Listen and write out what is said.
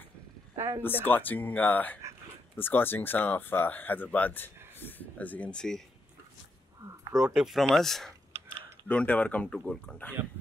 And the scorching sun of Hyderabad, as you can see. Pro tip from us: don't ever come to Golconda. Yep.